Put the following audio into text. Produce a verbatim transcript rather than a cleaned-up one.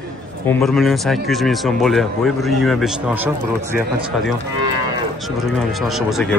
o'n bir million sakkiz yuz ming so'm bo'lyapti. Bo'yi bir yigirma beshdan oshiq, bir o'ttizga yaqin chiqadigan, shu bir yigirma beshdan oshiq bo'lsa kerak.